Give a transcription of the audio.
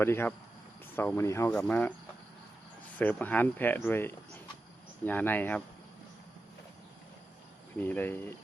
วัสดีครับเสาร์มื้อนี้เฮากลับมา เสิร์ฟอาหารแพะด้วย หญ้าในครับ นี่ได้